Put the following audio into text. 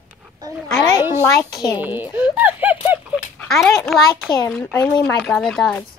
I don't like him. I don't like him. Only my brother does.